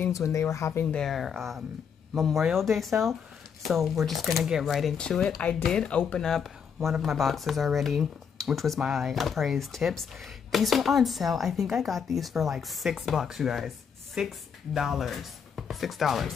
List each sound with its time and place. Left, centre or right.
0.1 s speech: left
0.9 s speech: centre
4.9 s speech: centre